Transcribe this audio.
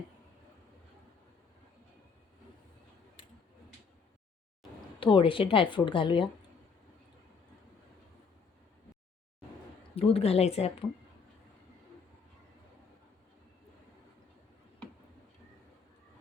थोडेसे ड्रायफ्रूट घालूया. दूध घालायचं आहे आपण.